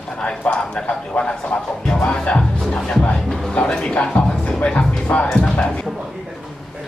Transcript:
ทนายความนะครับหรือว่าทางสมาคมเนี่ยว่าจะทำอย่างไร เราได้มีการตอบหนังสือไปทางฟีฟ่าเนี่ยตั้งแต่ปี